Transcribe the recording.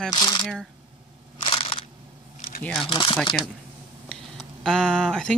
I have blue hair? Yeah, looks like it. I think.